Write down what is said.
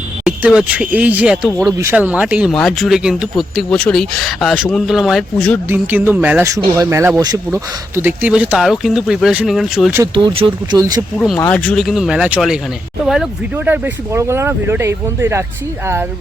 দেখতে পাচ্ছ এই যে এত বড় বিশাল মাঠ, এই মাঠ জুড়ে কিন্তু প্রত্যেক বছর এই শকুন্তলা মায়ের পুজোর দিন কিন্তু মেলা শুরু হয়, মেলা বসে পুরো। তো দেখতেই পাচ্ছ তারও কিন্তু প্রিপারেশন এখানে চলছে, তোড় জোর চলছে, পুরো মাঠ জুড়ে কিন্তু মেলা চলে এখানে। তো ভাই লোক, ভিডিওটা আর বেশি বড় করলাম না, ভিডিওটা এই পর্যন্তই রাখছি। আর